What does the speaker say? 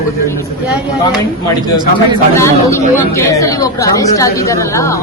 Comment ಮಾಡಿದ್ದು. ನಿಮ್ಮ ಕೇಸಲ್ಲಿ ಒಬ್ರು ಅರೆಸ್ಟ್ ಆಗಿದಾರಲ್ಲ.